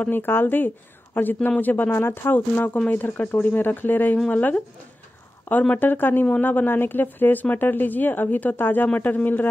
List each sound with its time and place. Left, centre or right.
0.0 s speech: left
5.8 s speech: left